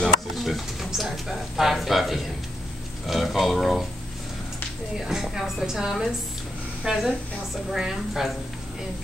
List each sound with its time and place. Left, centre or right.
0.4 s speech: centre
5.0 s a woman's voice: centre